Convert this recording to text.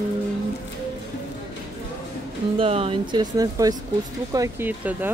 Да, интересно, по искусству какие-то, да?